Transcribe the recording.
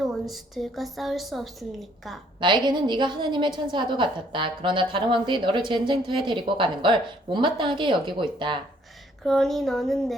원수들과 싸울 수 없습니까? 나에게는 네가 하나님의 천사와도 같았다. 그러나 다른 왕들이 너를 전쟁터에 데리고 가는 걸 못마땅하게 여기고 있다. 그러니 너는 내